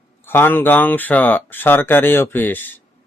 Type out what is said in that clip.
খনগংস সরকারি অফিস।